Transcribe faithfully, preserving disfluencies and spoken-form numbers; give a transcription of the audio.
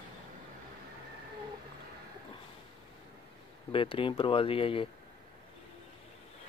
बेहतरीन परवाज़ी है ये।